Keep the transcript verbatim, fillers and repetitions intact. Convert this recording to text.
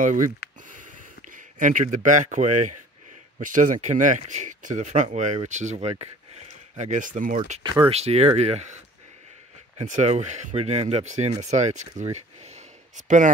We entered the back way, which doesn't connect to the front way, which is like, I guess, the more touristy area. And so we didn't end up seeing the sights because we spent our